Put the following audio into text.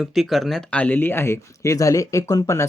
नियुक्ती करण्यात आलेली आहे. हे झाले 49.